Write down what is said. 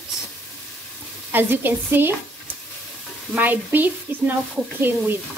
As you can see, my beef is now cooking with